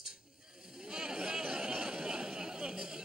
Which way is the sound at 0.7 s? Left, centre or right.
Centre.